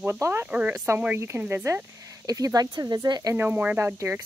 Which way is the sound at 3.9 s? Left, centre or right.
Right.